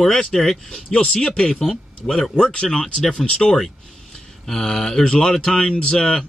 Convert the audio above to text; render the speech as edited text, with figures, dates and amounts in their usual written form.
Rest area, you'll see a payphone. Whether it works or not, it's a different story. There's a lot of times.